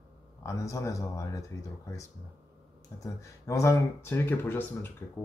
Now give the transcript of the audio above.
아는 선에서 알려드리도록 하겠습니다. 하여튼 영상 재밌게 보셨으면 좋겠고.